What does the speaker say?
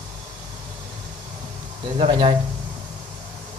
Đến rất là nhanh.